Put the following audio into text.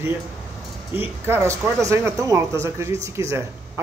E, cara, as cordas ainda estão altas, acredite se quiser.